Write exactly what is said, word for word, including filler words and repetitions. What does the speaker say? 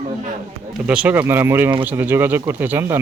তো দর্শক, আপনারা মরিয়ম আপুর সাথে যোগাযোগ করতে চান তার।